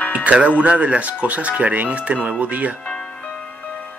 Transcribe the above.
Y cada una de las cosas que haré en este nuevo día.